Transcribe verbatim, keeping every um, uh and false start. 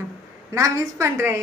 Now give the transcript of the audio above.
நான் மிஸ் பண்றேன்.